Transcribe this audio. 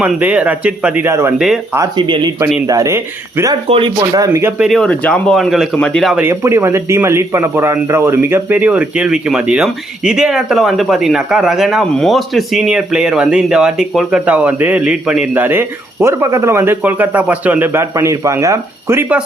வந்து ரஜத் படிதார் வந்து ஆர்சிபியை லீட் பண்ணியிருந்தாரு. விராட் கோலி போன்ற மிகப்பெரிய ஒரு ஜாம்பவான்களுக்கு மத்தியில் அவர் எப்படி வந்து டீமை லீட் பண்ண போறான்ற ஒரு மிகப்பெரிய ஒரு கேள்விக்கு மத்தியிலும், இதே நேரத்தில் வந்து பார்த்தீங்கன்னாக்கா ரஹானே most senior player வந்து இந்த வாட்டி கொல்கத்தாவை வந்து லீட் பண்ணியிருந்தாரு. ஒரு பக்கத்தில் வந்து கொல்கத்தா ஃபர்ஸ்ட் வந்து பேட் பண்ணியிருப்பாங்க. குறிப்பாக.